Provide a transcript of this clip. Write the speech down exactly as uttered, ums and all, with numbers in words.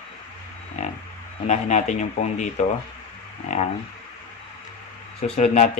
Ayan. Unahin natin yung phone dito. Ayan. Susunod natin.